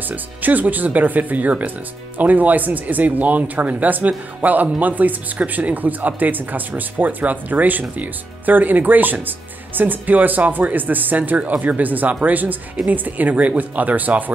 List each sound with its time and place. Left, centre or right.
0.1 s speech: right